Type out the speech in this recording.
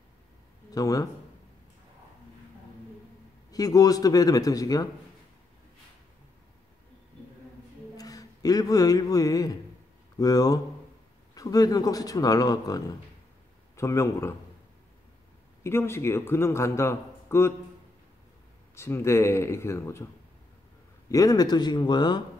정우야? He goes to bed 몇 형식이야? 1부야, 1부에. 왜요? To bed는 꺽쇠 치고 날아갈 거 아니야. 전명구라. 1형식이에요. 그는 간다. 끝. 침대. 이렇게 되는 거죠. 얘는 몇 형식인 거야?